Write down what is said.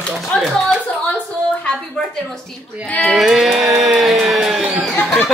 Also, happy birthday, Rosti. Yeah.